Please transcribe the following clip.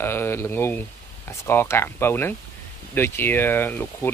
ល្ងូស្ករកាកអំពៅហ្នឹងដូចជាលោកខួន។